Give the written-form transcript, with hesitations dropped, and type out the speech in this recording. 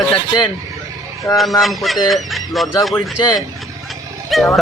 চাচ্ছেন, তা নাম করতে লজ্জাও করছে।